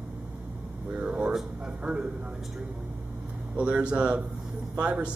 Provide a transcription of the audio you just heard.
Where I've heard of it, but not extremely. Well, there's 5 or